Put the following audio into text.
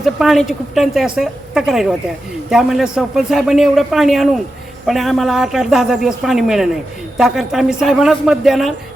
पाण्याची खूप टंचाई असं तक्रारी होत्या. त्यामुळे सोपल साहेबांनी एवढं पाणी आणून पण आम्हाला 8-8, 10-10 दिवस पाणी मिळत नाही. त्याकरता आम्ही साहेबांनाच मत देणार.